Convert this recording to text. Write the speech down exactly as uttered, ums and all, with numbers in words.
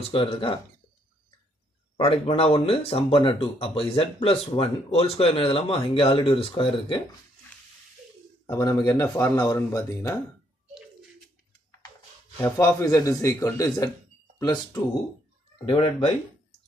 Square இருக்கா? Product பண்ணால் ஒன்று, சம் பண்ண டூ. அப்போ Z plus one whole square எழுதலாமா? இங்கே ஆல்ரெடி ஒரு ஸ்கொயர் இருக்குது. அப்போ நமக்கு என்ன ஃபார்முலா வரும்னு பார்த்தீங்கன்னா, f of z is equal to z plus two divided by.